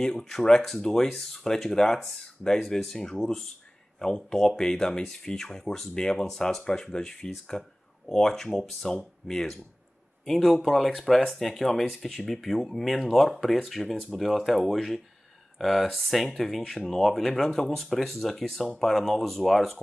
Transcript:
E o T-Rex 2, frete grátis, 10 vezes sem juros, é um top aí da Amazfit, com recursos bem avançados para atividade física, ótima opção mesmo. Indo para o AliExpress, tem aqui o Amazfit Bip U, menor preço que já vi nesse modelo até hoje, 129. Lembrando que alguns preços aqui são para novos usuários.